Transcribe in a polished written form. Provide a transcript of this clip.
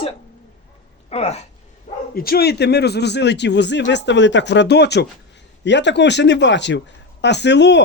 І чуєте, ми розгрузили ті вози, виставили так в радочок. Я такого ще не бачив. А село.